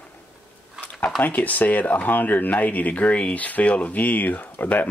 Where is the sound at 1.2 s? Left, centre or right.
Left.